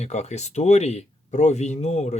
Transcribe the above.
Історії про війну.